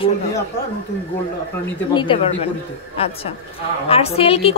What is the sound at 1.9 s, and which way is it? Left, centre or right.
Speech, centre.